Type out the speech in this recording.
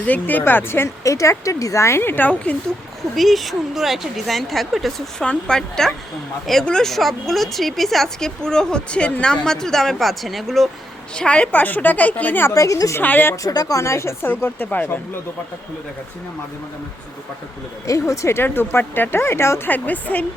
দেখতেই পাচ্ছেন এটা একটা ডিজাইন, এটাও কিন্তু খুবই সুন্দর একটা ডিজাইন থাকবে। এটা হচ্ছে ফ্রন্ট পার্টটা। এগুলো সবগুলো থ্রি পিস আজকে পুরো হচ্ছে নামমাত্র দামে পাচ্ছেন। এগুলো 550 টাকায় কিনে আপনারা কিন্তু 850 টাকা অনায়াসে সেল করতে পারবেন। সবগুলো দোপাট্টা খুলে দেখাচ্ছি না, মাঝে মাঝে আমরা কিছু দোপাট্টা খুলে দেখাচ্ছি। এই হচ্ছে এটার দোপাট্টাটা, এটাও থাকবে সেম।